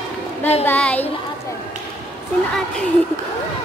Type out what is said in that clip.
Bye-bye. Sino ate? Sino ate?